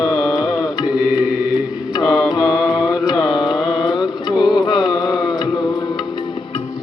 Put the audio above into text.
রাতে আমার রাত পোহালো।